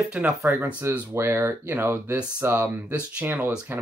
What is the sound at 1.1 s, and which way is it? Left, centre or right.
Speech, right.